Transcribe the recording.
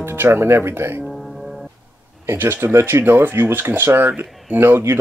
Determine everything. And just to let you know, if you was concerned, no, you